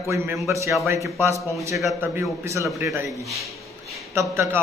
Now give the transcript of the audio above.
कोई मेंबर सियाबाई के पास पहुंचेगा तभी ऑफिशियल अपडेट आएगी। तब तक।